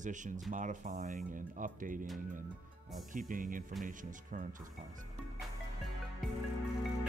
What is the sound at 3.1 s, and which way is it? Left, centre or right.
Speech, right.